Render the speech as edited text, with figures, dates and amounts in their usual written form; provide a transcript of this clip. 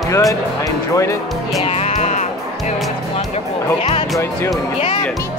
Good. I enjoyed it. Yeah, it was wonderful. I hope you enjoyed it too and you get to see it. Me.